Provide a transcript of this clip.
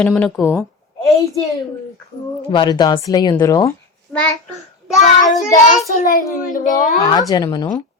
జనమునకు వారు దాసులై ఉందురో, ఆ జనమును.